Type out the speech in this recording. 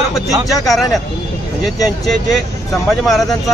छत्रपतींच्या घराण्यात म्हणजे त्यांचे जे संभाजी महाराजांचा.